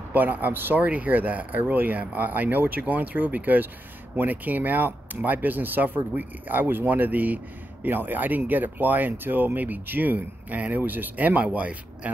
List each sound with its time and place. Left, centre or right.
0.1 s speech: right